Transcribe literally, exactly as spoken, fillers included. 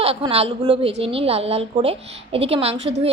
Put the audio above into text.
এখন আলুগুলো ভেজে নিই লাল লাল করে। এদিকে মাংস ধুয়ে।